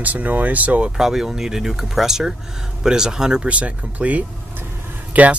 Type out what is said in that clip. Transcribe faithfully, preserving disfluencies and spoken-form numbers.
Some noise, so it probably will need a new compressor, but is a hundred percent complete. Gas.